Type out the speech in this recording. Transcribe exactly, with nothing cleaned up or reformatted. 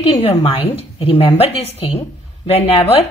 In your mind, remember this thing, whenever.